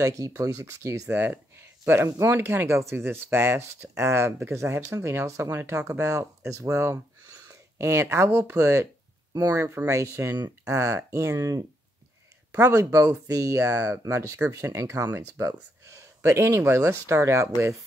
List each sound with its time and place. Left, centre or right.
0.0 s speech: right
5.9 s speech: right